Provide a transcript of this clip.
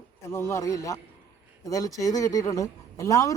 എന്നൊന്നും അറിയില്ല. എന്തായാലും ചെയ്ത് കിട്ടിയിട്ടുണ്ട്. എല്ലാവരും.